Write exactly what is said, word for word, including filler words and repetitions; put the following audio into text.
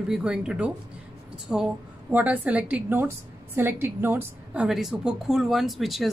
Be going to do. So what are selecting nodes? Selecting nodes are very super cool ones, which is